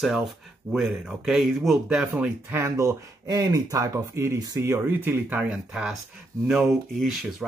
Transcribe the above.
With it, okay? It will definitely handle any type of EDC or utilitarian task, no issues, right?